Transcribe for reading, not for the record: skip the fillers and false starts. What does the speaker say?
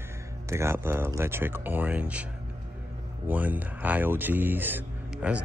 They got the electric orange one high OGs. That's